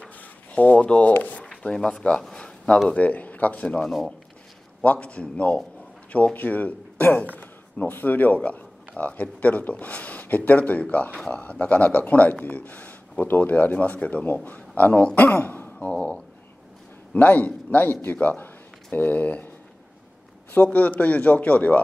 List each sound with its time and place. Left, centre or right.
0.2 s a sound: left
0.8 s speech: left
2.3 s a sound: left
2.9 s a man's voice: left
3.8 s speech: centre
4.8 s speech: left
6.3 s a man's voice: left
11.1 s speech: centre
11.4 s a man's voice: left
15.4 s sigh: left
17.1 s a man's voice: left
20.5 s speech: left